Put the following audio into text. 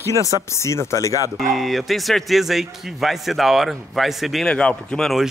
Aqui nessa piscina, tá ligado? E eu tenho certeza aí que vai ser da hora, vai ser bem legal, porque, mano, hoje